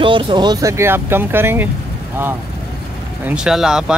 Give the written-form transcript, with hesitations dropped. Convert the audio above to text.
और हो सके आप कम करेंगे? हाँ। इंशाल्लाह आप।